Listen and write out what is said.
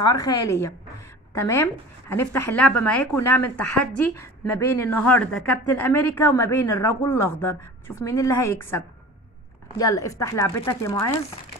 أسعار خيالية. تمام، هنفتح اللعبة معاكم ونعمل تحدي ما بين النهارده كابتن أمريكا وما بين الرجل الأخضر، شوف مين اللي هيكسب. يلا افتح لعبتك يا معاذ.